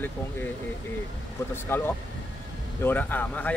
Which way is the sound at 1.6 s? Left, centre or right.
Centre.